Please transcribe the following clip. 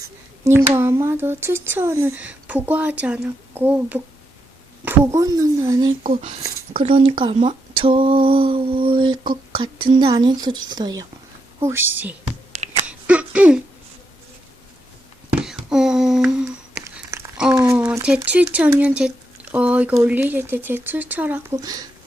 이거 아마도 출처는 보고하지 않았고, 뭐, 보고는 안 했고, 그러니까 아마 저일 것 같은데 아닐 수도 있어요. 혹시. 제 출처면 이거 올리실 때 제 출처라고.